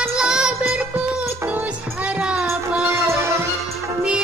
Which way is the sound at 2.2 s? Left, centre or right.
Centre.